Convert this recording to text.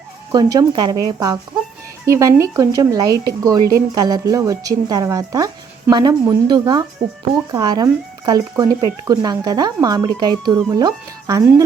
కొంచెం కరివేపాకు. ఇవన్నీ కొంచెం లైట్ గోల్డెన్ కలర్లో వచ్చిన తర్వాత మనం ముందుగా ఉప్పు కారం కలుపుకొని పెట్టుకున్నాం కదా మామిడికాయ తురుములో, అందులో.